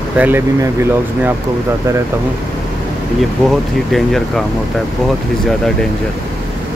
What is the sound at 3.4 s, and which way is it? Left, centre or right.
Speech, centre.